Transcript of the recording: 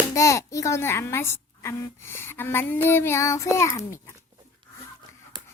근데 이거는 안 만들면 후회합니다.